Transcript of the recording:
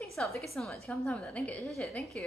Thank you so much. 감사합니다. Thank you. 谢谢. Thank you.